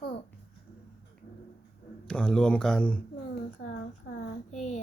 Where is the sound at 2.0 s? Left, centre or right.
Centre.